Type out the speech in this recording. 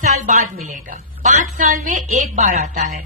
साल बाद मिलेगा। 5 साल में एक बार आता है।